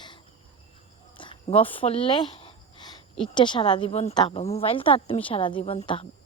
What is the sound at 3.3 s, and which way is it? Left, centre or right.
A woman's voice, centre.